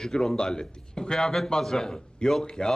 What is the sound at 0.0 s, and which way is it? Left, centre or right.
A man's voice, centre.